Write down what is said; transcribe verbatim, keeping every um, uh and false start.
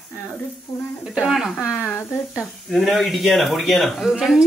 ആ, ഒരു സ്പൂണ്. ഇത്ര വേണോ? ആ, അത് ഇട്ടോ. ഇതിനെ ഇടിക്കാനോ പൊടിക്കാനോ? അതൊന്ന്.